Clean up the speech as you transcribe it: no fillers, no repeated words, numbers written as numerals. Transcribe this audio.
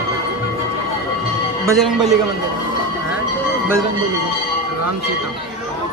बजरंग बली का मंदिर है, बजरंग बली का, राम सीता।